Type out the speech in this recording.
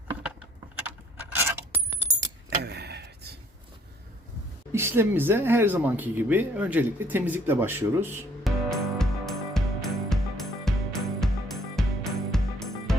Evet. İşlemimize her zamanki gibi öncelikle temizlikle başlıyoruz.